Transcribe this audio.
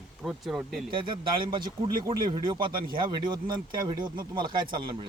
रोजचे रोज डेली. त्याच्यात डाळिंबाची कुठली कुठली व्हिडिओ पाहता आणि ह्या व्हिडिओतनं आणि त्या व्हिडिओतनं तुम्हाला काय चालणं मिळेल?